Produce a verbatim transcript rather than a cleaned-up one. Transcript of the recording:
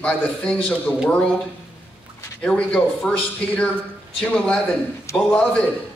By the things of the world. Here we go, First Peter two eleven. Beloved,